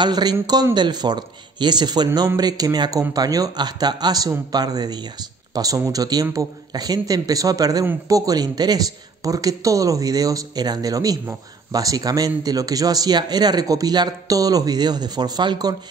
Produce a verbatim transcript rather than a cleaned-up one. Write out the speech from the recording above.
Al Rincón del Ford, y ese fue el nombre que me acompañó hasta hace un par de días. Pasó mucho tiempo, la gente empezó a perder un poco el interés porque todos los videos eran de lo mismo. Básicamente lo que yo hacía era recopilar todos los videos de Ford Falcon.